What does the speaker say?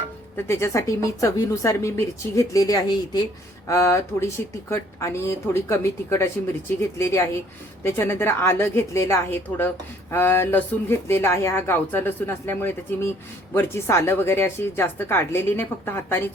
तर त्याच्यासाठी मी चवीनुसार मी मिरची घेतलेली आहे इथे, थोडीशी तिखट आणि थोडी कमी तिखट अशी मिरची घेतलेली आहे. त्याच्यानंतर आलं घेतलेलं आहे, थोडं लसूण घेतलेलं आहे. हा गावचा लसूण असल्यामुळे त्याची मी वरची सालं वगैरे अशी जास्त काढलेली नाही, फक्त हाताने.